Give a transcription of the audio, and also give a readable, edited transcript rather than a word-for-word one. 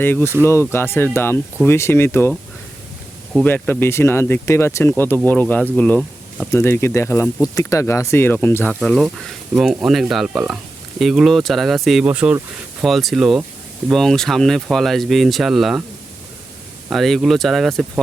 এগুলো গাছের দাম খুবই সীমিত, খুব একটা বেশি না। দেখতেই পাচ্ছেন কত বড় গাছগুলো, আপনাদেরকে দেখালাম। প্রত্যেকটা গাছই এরকম ঝাঁকড়ালো এবং অনেক ডালপালা। এগুলো চারা গাছে এই বছর ফল ছিল এবং সামনে ফল আসবে ইনশাল্লাহ। আর এগুলো চারা গাছে ফল।